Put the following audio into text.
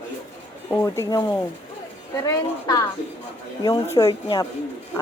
Oh, tignan mo. 30. Yung shirt niya,